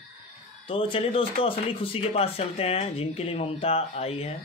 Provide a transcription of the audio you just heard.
तो चलिए दोस्तों, असली खुशी के पास चलते हैं जिनके लिए ममता आई है।